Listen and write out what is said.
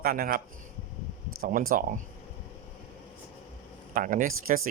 กันนะครับ 2002ต่างกันแค่สี